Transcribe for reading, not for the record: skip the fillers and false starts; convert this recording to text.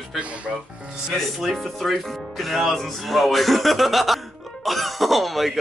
Just pick one, bro. Just sleep for 3 fucking hours and this is what I wake up to. Oh my god.